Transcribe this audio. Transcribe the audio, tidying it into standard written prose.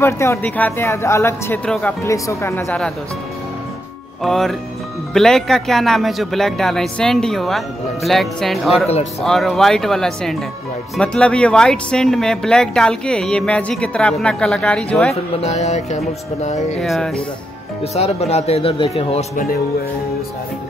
बढ़ते हैं और दिखाते हैं आज अलग क्षेत्रों का, प्लेसों का नज़ारा दोस्तों। और ब्लैक का क्या नाम है जो ब्लैक डाल रहे हैं? सैंड ही हुआ, ब्लैक सैंड और वाइट वाला सैंड है। मतलब ये वाइट सैंड में ब्लैक डाल के ये मैजिक की तरह अपना कलाकारी जो है बनाया है, कैमल्स बनाए हैं, पूरा ये सारे बनाते हैं। इधर देखें हॉर्स बने हुए हैं ये सारे।